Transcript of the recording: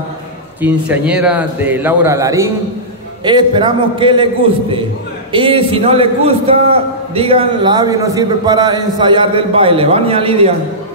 Quinceañera de Laura Larín. Esperamos que les guste. Y si no les gusta, digan, la Abby no sirve para ensayar del baile. Vania Lidia.